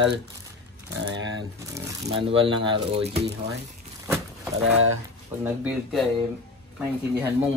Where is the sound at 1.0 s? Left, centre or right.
Right.